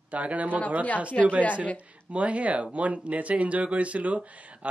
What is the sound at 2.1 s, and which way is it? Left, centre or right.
Speech, right.